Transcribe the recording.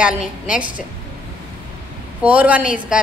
Next 4 1 is correct.